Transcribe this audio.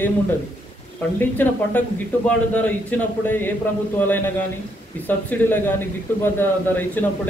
ఏముండదు. పండించిన పంటకు గిట్టుబాటు ధర ఇచ్చినప్పుడే ఏ ప్రభుత్వాలైనా కానీ ఈ సబ్సిడీలే కానీ గిట్టుబాటు ధర ఇచ్చినప్పుడే.